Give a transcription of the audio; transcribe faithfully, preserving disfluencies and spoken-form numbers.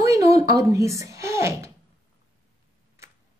Going on on his head.